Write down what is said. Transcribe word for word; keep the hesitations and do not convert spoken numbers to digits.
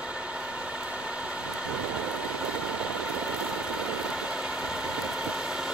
(no speech)